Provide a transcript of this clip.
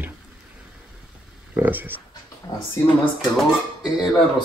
Gracias. Así nomás quedó el arroz.